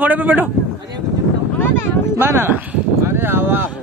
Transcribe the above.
घोड़े पे बैठो। ना ना। अरे।